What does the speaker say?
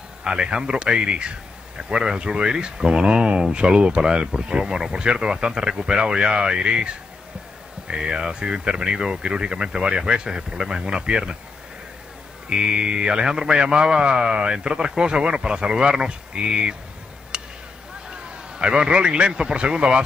Alejandro Eiris. ¿Te acuerdas del zurdo Eiris? Como no, un saludo para él, por cierto. Cómo no, por cierto, bastante recuperado ya Eiris. Ha sido intervenido quirúrgicamente varias veces, de problemas en una pierna. Y Alejandro me llamaba, entre otras cosas, bueno, para saludarnos. Y ahí va un rolling lento por segunda base.